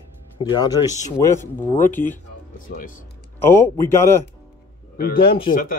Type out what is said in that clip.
D'Andre Swift, rookie. That's nice. Oh, we got a redemption.